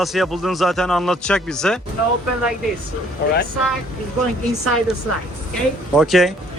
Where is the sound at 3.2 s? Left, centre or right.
Left.